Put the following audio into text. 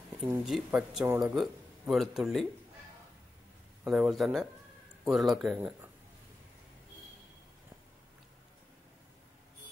ഇഞ്ചി, പച്ചമുളക്, വെളുത്തുള്ളി, അതേപോലെ തന്നെ ഉരുളക്കിഴങ്ങ്.